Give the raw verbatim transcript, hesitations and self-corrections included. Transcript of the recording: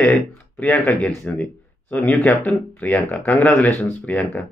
Priyanka గెలిచింది. So new captain Priyanka, congratulations Priyanka.